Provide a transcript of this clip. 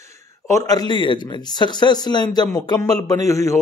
और early as में success line जब मुकम्मल बनी हुई हो।